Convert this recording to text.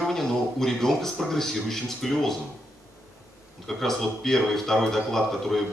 Но у ребенка с прогрессирующим сколиозом. Вот как раз вот первый и второй доклад, которые